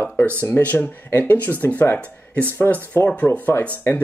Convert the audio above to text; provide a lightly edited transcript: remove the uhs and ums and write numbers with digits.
Or submission. And interesting fact, his first 4 pro fights ended